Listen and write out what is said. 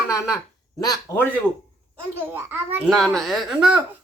না না না, হয়ে যাবো। না না না।